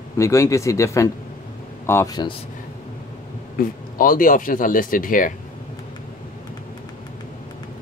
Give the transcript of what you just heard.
We're going to see different options. All the options are listed here.